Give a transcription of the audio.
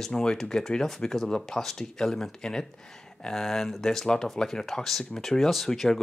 There's no way to get rid of because of the plastic element in it, and there's a lot of like toxic materials which are